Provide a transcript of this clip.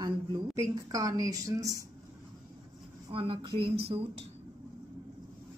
And blue. Pink carnations on a cream suit.